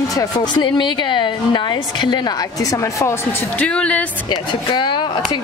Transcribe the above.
Til at få sådan en mega nice kalenderagtig, så man får sådan en to-do list, ja, til at gøre og ting.